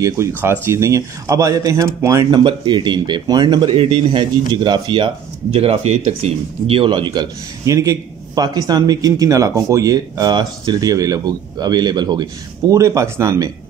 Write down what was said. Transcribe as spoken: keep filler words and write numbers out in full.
ये कोई ख़ास चीज़ नहीं है। अब आ जाते हैं point number eighteen पे। Point number eighteen है जी जगराफिया जगराफियाई तकसीम, जियोलॉजिकल, यानी कि पाकिस्तान में किन किन इलाकों को ये facility available available होगी पूरे पाकिस्तान में।